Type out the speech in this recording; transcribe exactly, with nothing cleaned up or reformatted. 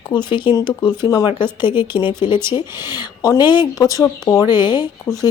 কুলফি কিন্তু কুলফি মামার কাছ থেকে কিনে ফেলেছি। অনেক বছর পরে কুলফি।